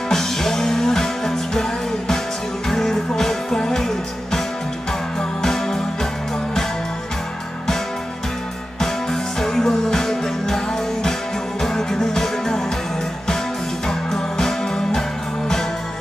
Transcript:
Yeah, that's right. Still ready for the fight. And you walk on, walk on. Say what they like, you're working every night. And you walk on, walk on.